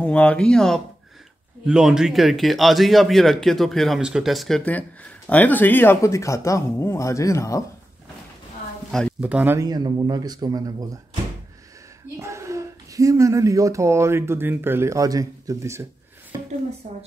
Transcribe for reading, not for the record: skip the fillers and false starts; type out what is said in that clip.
हूँ, आ गई आप लॉन्ड्री करके, आ जाइए आप ये रख के, तो फिर हम इसको टेस्ट करते हैं। आए तो सही, आपको दिखाता हूँ, आ जाइए जनाब। हाँ, बताना नहीं है नमूना किसको मैंने बोला। ये मैंने लिया था एक दो दिन पहले। आ जाएं जल्दी से।